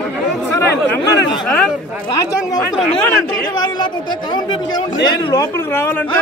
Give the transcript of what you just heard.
Sir, ఆయన రమ్మనండి sir. రాజ్యాంగ వ్యవస్థలో నేను లోపలికి రావాలంటే.